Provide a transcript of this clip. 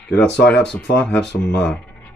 Get outside, have some fun, have some